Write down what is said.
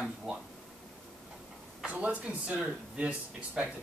1. So let's consider this expected